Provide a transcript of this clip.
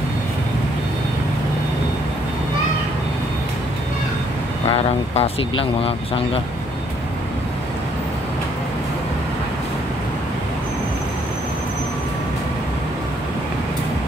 Parang Pasig lang mga kasangga.